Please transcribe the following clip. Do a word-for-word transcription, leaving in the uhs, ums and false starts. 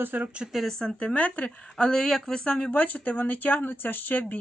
сорок чотири сантиметри, але, як ви самі бачите, вони тягнуться ще більше.